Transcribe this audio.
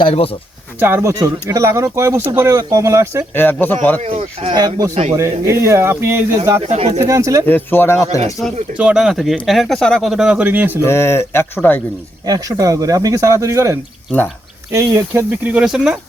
4 বছর। 4 বছর। এটা লাগানোর কয় বছর পরে কমলা আসছে? এক বছর পরের থেকে। এক বছর পরে। এই আপনি এই যে জাতটা কোথা থেকে আনছিলেন? এ চুয়াডাঙ্গার থেকে। চুয়াডাঙ্গা থেকে। এক একটা চারা কত টাকা করে নিয়েছিল? 100 টাকা করে নিয়েছি। 100 টাকা করে। আপনি কি চারা তৈরি করেন? না। এই ক্ষেত বিক্রি করেছেন না?